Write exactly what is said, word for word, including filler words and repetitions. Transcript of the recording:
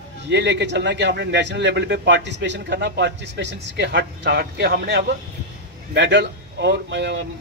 ये लेके चलना कि हमने नेशनल लेवल पे पार्टिसिपेशन करना, पार्टिसिपेशन के हट हट के हमने अब मेडल और।